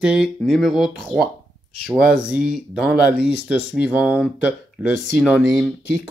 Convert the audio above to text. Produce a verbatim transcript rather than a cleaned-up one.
Numéro trois. Choisis dans la liste suivante le synonyme qui.